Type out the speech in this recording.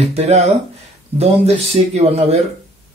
Esperada, donde sé que van a haber